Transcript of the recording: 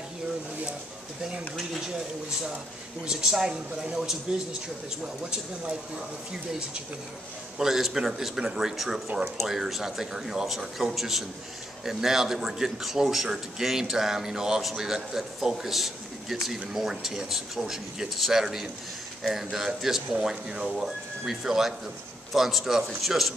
Here, the band greeted you. It was exciting, but I know it's a business trip as well. What's it been like the few days that you've been here? Well, it's been a great trip for our players, and I think obviously our coaches, and now that we're getting closer to game time, obviously that focus gets even more intense the closer you get to Saturday, and at this point, we feel like the fun stuff is just